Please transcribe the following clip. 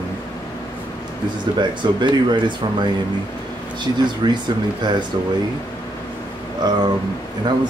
This is the back. So Betty Wright is from Miami. She just recently passed away. And I was